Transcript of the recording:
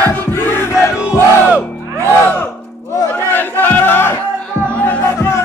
Do Cruzeiro!